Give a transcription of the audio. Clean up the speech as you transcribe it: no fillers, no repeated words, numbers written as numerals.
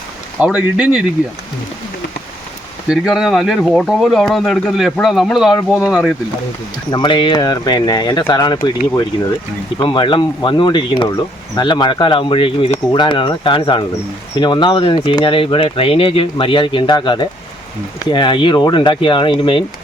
അവിടെ ഇടിഞ്ഞിരിക്കുക. ശരിക്കും പറഞ്ഞാൽ നല്ലൊരു ഫോട്ടോ പോലും അവിടെ വന്ന് എടുക്കത്തില്ല. എപ്പോഴാണ് നമ്മൾ താഴെ പോകുന്നതെന്ന് അറിയത്തില്ല. നമ്മളെ ഈ പിന്നെ എന്റെ സ്ഥലമാണ് ഇപ്പോൾ ഇടിഞ്ഞു പോയിരിക്കുന്നത്. ഇപ്പം വെള്ളം വന്നുകൊണ്ടിരിക്കുന്നുള്ളൂ. നല്ല മഴക്കാലമാകുമ്പോഴേക്കും ഇത് കൂടാനാണ് ചാൻസ് ആണുള്ളത്. പിന്നെ ഒന്നാമതെന്ന് വെച്ച് കഴിഞ്ഞാൽ ഇവിടെ ഡ്രെയിനേജ് മര്യാദയ്ക്ക് ഉണ്ടാക്കാതെ ഈ റോഡ് ഉണ്ടാക്കിയതാണ് ഇതിന്റെ മെയിൻ.